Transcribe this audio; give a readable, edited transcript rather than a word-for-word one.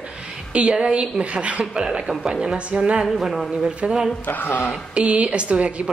Y ya de ahí me jalaron para la campaña nacional, bueno, a nivel federal. Ajá. Y estuve aquí.